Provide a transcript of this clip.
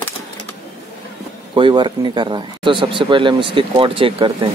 कोई वर्क नहीं कर रहा है। तो सबसे पहले हम इसकी कॉर्ड चेक करते हैं।